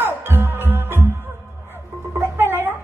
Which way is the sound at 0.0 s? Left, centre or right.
Right.